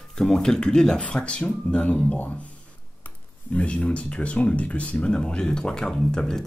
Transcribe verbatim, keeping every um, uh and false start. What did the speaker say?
Comment calculer la fraction d'un nombre? Imaginons une situation, on nous dit que Simone a mangé les trois quarts d'une tablette.